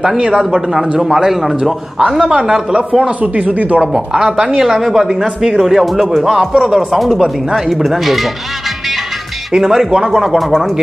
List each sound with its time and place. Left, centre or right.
0.7 s a man's voice: centre
2.2 s a man's voice: right
3.2 s speech: right
3.8 s speech: right
4.6 s a man's voice: centre
5.2 s speech: centre
5.6 s a man's voice: centre
9.6 s a man's voice: centre
9.8 s speech: right